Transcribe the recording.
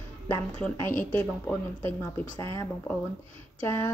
ដាំខ្លួនឯងអីទេបងប្អូនខ្ញុំទិញមកពីផ្សារបងប្អូនចា។